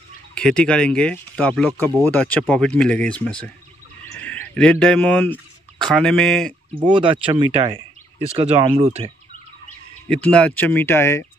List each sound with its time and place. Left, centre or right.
0.3 s speech: centre
4.0 s bird: centre
5.9 s speech: centre
6.8 s speech: centre
10.0 s speech: centre